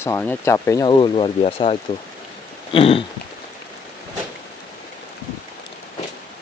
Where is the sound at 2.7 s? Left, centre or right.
Left.